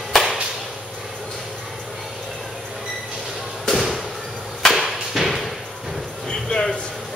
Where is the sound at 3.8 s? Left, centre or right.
Centre.